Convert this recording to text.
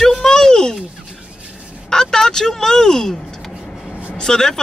You moved. I thought you moved. So that.